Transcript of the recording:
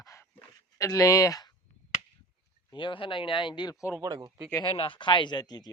એટલે એ હે ને એને અહીં ડીલ ફોરવું પડે કે હે ને ખાઈ જતી હતી.